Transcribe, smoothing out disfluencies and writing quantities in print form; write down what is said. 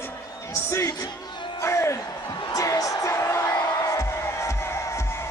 Seek and destroy.